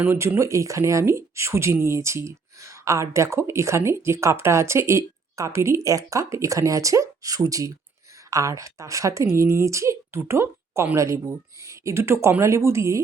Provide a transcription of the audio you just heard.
বানানোর জন্য এইখানে আমি সুজি নিয়েছি। আর দেখো এখানে যে কাপটা আছে, এই কাপেরই এক কাপ এখানে আছে সুজি। আর তার সাথে নিয়ে নিয়েছি দুটো কমলা লেবু। এই দুটো কমলা লেবু দিয়ে।